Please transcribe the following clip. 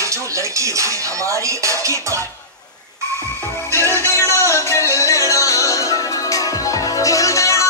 जो लड़की हुई हमारी ओके। दिल देना दिल लेना। दिल देना।